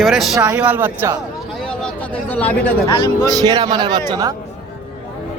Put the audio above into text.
এবারে শাহিওয়াল বাচ্চা, সেরা মানের বাচ্চা না?